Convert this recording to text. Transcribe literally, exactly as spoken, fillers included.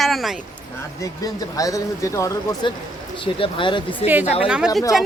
নাই। আর দেখবেন যে ভাইয়াদের কাছে যেটা অর্ডার করছেন সেটা ভাইয়ারা দিছে কিনা। পেয়ে যাবেন। আমাদের।